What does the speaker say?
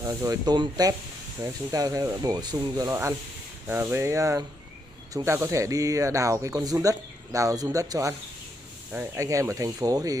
Rồi tôm tép. Đấy, chúng ta bổ sung cho nó ăn. Với chúng ta có thể đi đào cái con giun đất, đào giun đất cho ăn. Đấy, anh em ở thành phố thì.